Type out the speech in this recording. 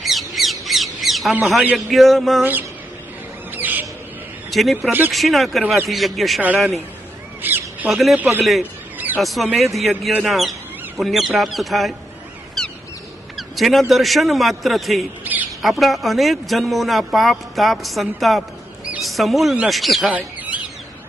આ મહાયજ્ઞમાં જેની પ્રદક્ષિણા કરવાથી યજ્ઞશાળાની પગલે પગલે અશ્વમેધ યજ્ઞના પુણ્ય પ્રાપ્ત થાય, જેના દર્શન માત્રથી આપણા અનેક જન્મોના પાપ, તાપ, સંતાપ સમૂલ નષ્ટ થાય.